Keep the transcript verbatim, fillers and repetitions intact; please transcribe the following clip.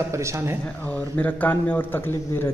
आप परेशान हैं? और मेरा कान में और तकलीफ भी रहती।